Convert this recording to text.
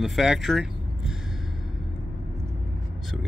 The factory. So we